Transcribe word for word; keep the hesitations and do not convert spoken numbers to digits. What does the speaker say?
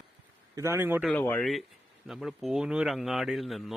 ഇതാണ് ഇങ്ങോട്ടുള്ള വഴി. നമ്മൾ പൂനൂർ അങ്ങാടിയിൽ നിന്നോ.